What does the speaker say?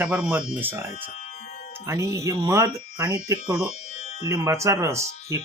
मध मिसळायचा आणि हे मध आणि ते कडू लिंबाचा रस हे.